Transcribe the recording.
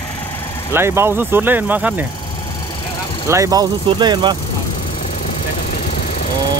ไล่เบาสุดๆเลยเห็นไหมครับเนี่ย ไล่เบาสุดๆเลยเห็นไหม โอ้